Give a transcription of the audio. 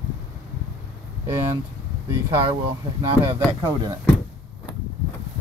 And the car will now have that code in it.